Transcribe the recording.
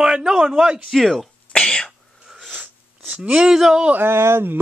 No one likes you. Sneasel and